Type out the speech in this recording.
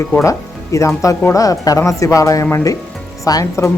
కూడా ఇదంతా కూడా పెడన శివాలయం అండి. సాయంత్రం.